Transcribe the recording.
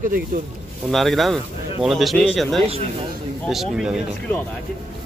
Bu narigilarmi? Mola 5000 ekanda. 5000dan ekan.